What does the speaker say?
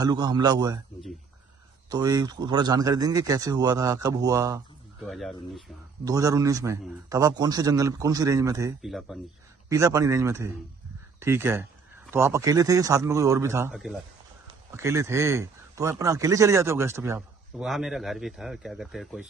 भालू का हमला हुआ है। जी। तो ये उसको थोड़ा जानकारी देंगे, कैसे हुआ था, कब हुआ? 2019 में। 2019 में। तब आप कौन से जंगल, कौन सी रेंज में थे? पीला पानी। पीला पानी रेंज में थे, ठीक है। तो आप अकेले थे या साथ में कोई और भी था? अकेला। अकेले थे। तो अपना अकेले चले जाते हो गश्त पे आप? वहाँ मेरा घर भी था, क्या कहते हैं, कोई।